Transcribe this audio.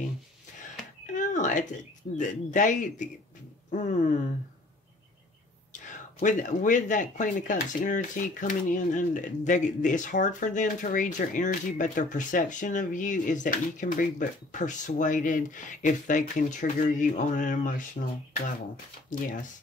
No, with that Queen of Cups energy coming in, and it's hard for them to read your energy, but their perception of you is that you can be persuaded if they can trigger you on an emotional level. Yes.